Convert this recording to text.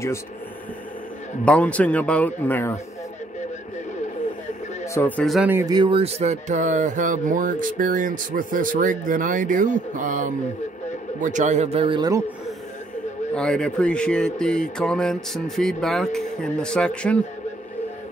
Just bouncing about in there. So if there's any viewers that have more experience with this rig than I do, which I have very little, I'd appreciate the comments and feedback in the section.